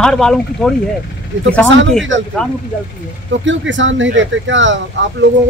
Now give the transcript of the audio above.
नहर वालों की थोड़ी है, ये तो किसानों की गलती है। तो क्यों किसान नहीं देते? क्या आप लोगों?